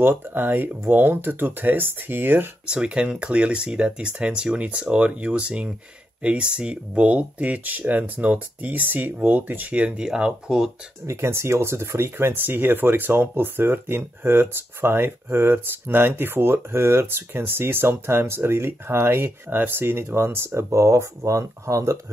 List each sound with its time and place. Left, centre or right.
0.0 s speech: right
2.6 s speech: centre
11.1 s speech: right